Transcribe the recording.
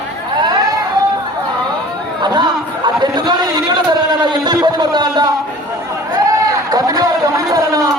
అన్నా, ఆ టెంట్ కానీ ఇది కూడా సరేనా? ఎందుకు ఇబ్బంది పడతా అంట? కమిటీ వారు గమనించారన్నా.